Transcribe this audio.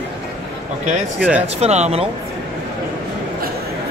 Okay, so that's phenomenal.